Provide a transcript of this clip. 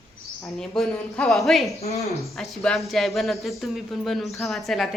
आणि बनवून खावा होय. अशी आमची आई बनवते, तुम्ही पण बनवून खावा. चला.